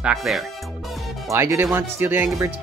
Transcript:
Back there. Why do they want to steal the Angry Birds?